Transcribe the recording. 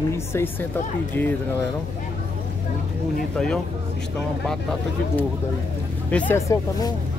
1.600 pedido, galera, ó. Muito bonito aí, ó. Estão uma batata de gordo aí. Esse é seu também?